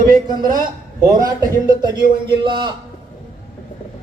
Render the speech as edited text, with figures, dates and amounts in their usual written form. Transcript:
ಬೇಕಂದ್ರ ಹೋರಾಟ ಹಿಂದೆ ತೆಗೆಯುವಂಗಿಲ್ಲ.